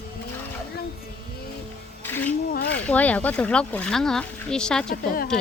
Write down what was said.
Ua yam koj tus hlob Kuam Neeb os, ib sab tsis pom kev.